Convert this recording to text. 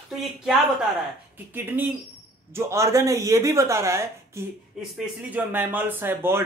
तो ये क्या बता रहा है कि किडनी जो ऑर्गन है ये भी बता रहा है कि स्पेशली जो मैमल्स है, बर्ड।